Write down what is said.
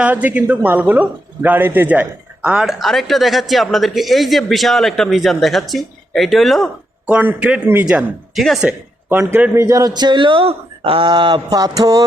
সাহায্যে কিন্তু মালগুলো গাড়িতে যায়। আর আরেকটা দেখাচ্ছি আপনাদেরকে, এই যে বিশাল একটা মিজান দেখাচ্ছি, এইটা হলো কনক্রিট মিজান, ঠিক আছে? কনক্রিট মিজান হচ্ছে হইলো পাথর।